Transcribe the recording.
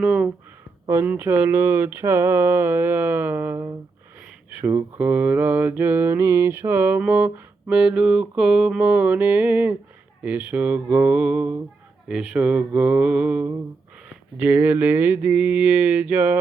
অঞ্চল ছায়া। সুখ রজনী সম মেলুক মনে, এসো গো এসো গো, জেলে দিয়ে।